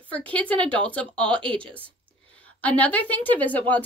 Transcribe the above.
For kids and adults of all ages. Another thing to visit while